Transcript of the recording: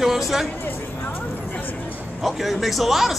What I'm saying? Okay, it makes a lot of